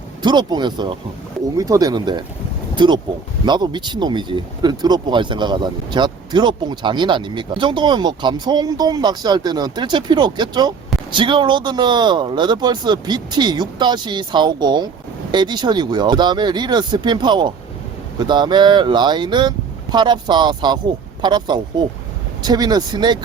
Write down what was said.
드롭봉이었어요. 5m 되는데 드롭봉. 나도 미친놈이지. 드롭봉 할 생각하다니. 제가 드롭봉 장인 아닙니까? 이 정도면 뭐 감성돔 낚시할 때는 뜰채 필요 없겠죠? 지금 로드는 레드펄스 BT 6-450 에디션이고요. 그 다음에 릴은 스핀 파워, 그 다음에 라인은 8합4 4호, 8합4 5호, 채비는 스네이크.